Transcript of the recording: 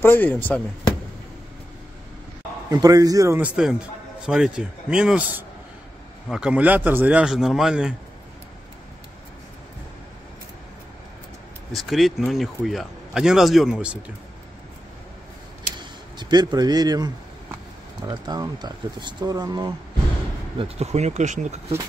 Проверим сами. Импровизированный стенд. Смотрите, минус, аккумулятор заряжен нормальный. Искрит, но нихуя. Один раз дернулось, кстати. Теперь проверим. Братан, так, это в сторону. Да, эту хуйню, конечно, как-то.